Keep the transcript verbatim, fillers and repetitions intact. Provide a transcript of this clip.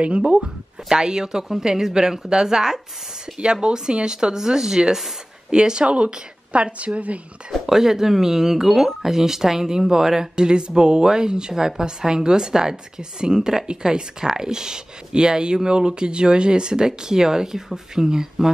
Rainbow. Aí eu tô com o tênis branco da Zatz e a bolsinha de todos os dias. E este é o look. Partiu o evento. Hoje é domingo, a gente tá indo embora de Lisboa, a gente vai passar em duas cidades, que é Sintra e Cascais. E aí o meu look de hoje é esse daqui, olha que fofinha. Uma